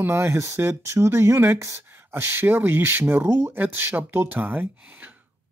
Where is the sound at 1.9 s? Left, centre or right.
Right.